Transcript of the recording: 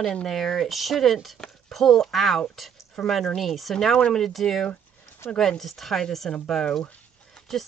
In there, it shouldn't pull out from underneath. So now what I'm going to do, I'm going to go ahead and just tie this in a bow, just